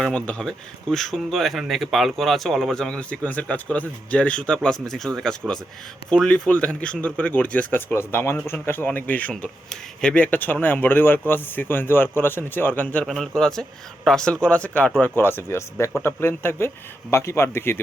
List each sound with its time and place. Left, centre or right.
0.1 s speech: centre
13.1 s speech: centre
15.1 s speech: left